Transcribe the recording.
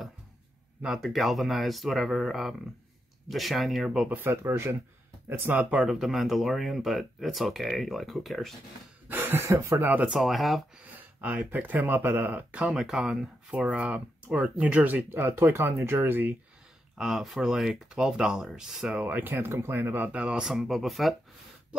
Not the galvanized whatever, the shinier Boba Fett version. It's not part of the Mandalorian, but it's okay. Like, who cares? For now, that's all I have. I picked him up at a Comic-Con for, or New Jersey, ToyCon New Jersey, for like $12. So I can't complain about that awesome Boba Fett.